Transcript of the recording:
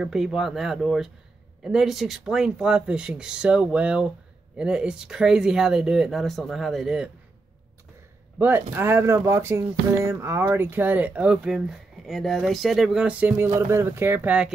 People out in the outdoors, and they just explain fly fishing so well, and it's crazy how they do it, and I just don't know how they do it. But I have an unboxing for them. I already cut it open, and they said they were going to send me a little bit of a care package.